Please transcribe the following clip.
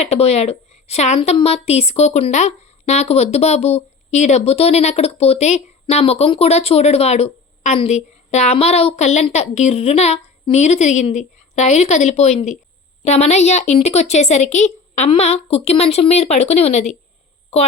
పెట్టబోయాడు. శాంతమ్మ తీసుకోకుండా, నాకు వద్దు బాబు, ఈ డబ్బుతో నేను అక్కడికి పోతే నా ముఖం కూడా చూడడు వాడు అంది. రామారావు కళ్ళంట గిర్రున నీరు తిరిగింది. రైలు కదిలిపోయింది. రమణయ్య ఇంటికొచ్చేసరికి అమ్మ కుక్కి మంచం మీద పడుకుని ఉన్నది.